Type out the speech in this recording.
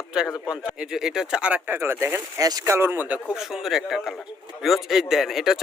1050। এটা হচ্ছে আর একটা কালার দেখেন, অ্যাশ কালার মধ্যে খুব সুন্দর একটা কালার। ভিউয়ার্স এই দেখেন, এটা হচ্ছে।